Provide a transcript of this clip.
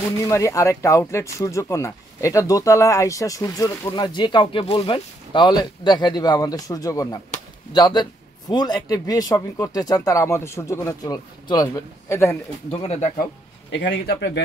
পূর্ণিমারি আরেকটা আউটলেট সূর্যকন্যা। এটা দোতলা আইসা সূর্যকন্যা যে কাউকে বলবেন তাহলে দেখা দিবে আমাদের সূর্যকন্যা। যাদের ফুল একটা বিয়ে শপিং করতে চান তারা আমাদের সূর্যকন্যা চলে আসবেন। এই দেখেন দোকানে দেখাও, এখানে কিন্তু আপনার।